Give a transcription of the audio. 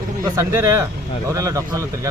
Sunday ರೇ, ಅವರೆಲ್ಲ doctor ಎಲ್ಲ ತಿರ್ಗಾಡ್ತಾರೆ.